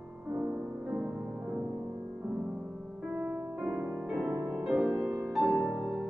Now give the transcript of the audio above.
(no speech)